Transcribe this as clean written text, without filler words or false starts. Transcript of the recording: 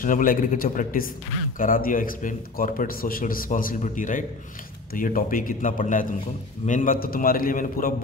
Sustainable agriculture practice करा दिया explain, corporate social responsibility, right. तो ये टॉपिक कितना पढ़ना है तुमको। मेन बात तो तुम्हारे लिए मैंने पूरा।